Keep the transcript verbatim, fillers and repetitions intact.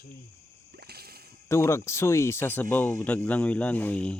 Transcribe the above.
Turaksoy sa sabaw, naglangoy-langoy.